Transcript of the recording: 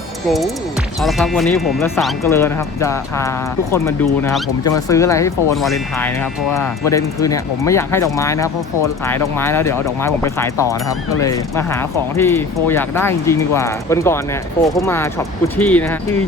Go เอาละครับวันนี้ผมและสามเกลอนะครับจะพาทุกคนมาดูนะครับ ผมจะมาซื้ออะไรให้โฟนวาเลนไทน์นะครับเพราะว่าประเด็นคือเนี่ยผมไม่อยากให้ดอกไม้นะครับเพราะโฟนขายดอกไม้แล้วเดี๋ยวเอาดอกไม้ผมไปขายต่อนะครับก็เลยมาหาของที่โฟอยากได้จริงๆดีกว่าวันก่อนเนี่ยโฟเขามาช็อปกุชชี่นะฮะที่